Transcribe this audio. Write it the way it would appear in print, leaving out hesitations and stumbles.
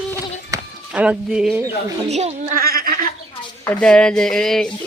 আমাকে দিয়ে।